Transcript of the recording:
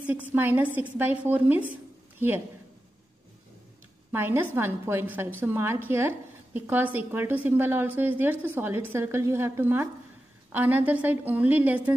6 minus 6 by 4 means here minus 1.5. So mark here, because equal to symbol also is there, so solid circle you have to mark. Another side only less than.